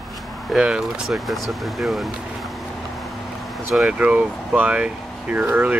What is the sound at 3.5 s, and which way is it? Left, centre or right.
Vehicle, centre.